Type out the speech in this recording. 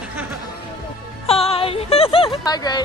Hi. Hi, Grace.